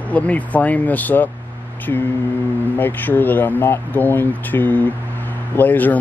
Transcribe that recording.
Let me frame this up to make sure that I'm not going to laser